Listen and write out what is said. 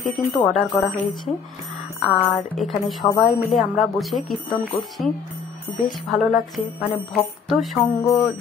কিন্তু অর্ডার করা হয়েছে। আর এখানে সবাই মিলে আমরা বসে কীর্তন করছি, বেশ ভালো লাগছে। মানে ভক্ত সঙ্গ।